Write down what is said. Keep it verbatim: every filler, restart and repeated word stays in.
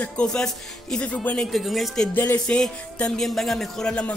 Cosas, y se supone que con este D L C también van a mejorar la